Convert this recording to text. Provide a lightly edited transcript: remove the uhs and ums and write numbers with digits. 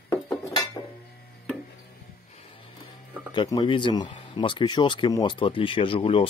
Как мы видим, москвичевский мост, в отличие от жигулевского,